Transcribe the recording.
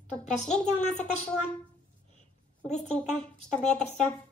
Тут прошли, где у нас отошло. Быстренько, чтобы это все.